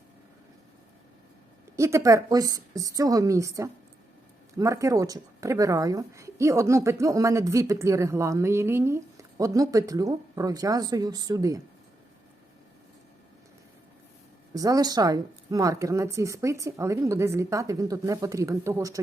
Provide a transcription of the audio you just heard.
І тепер ось з цього місця маркерочок прибираю і одну петлю, у мене дві петлі регланної лінії, одну петлю пров'язую сюди. Залишаю маркер на цій спиці, але він буде злітати, він тут не потрібен, того що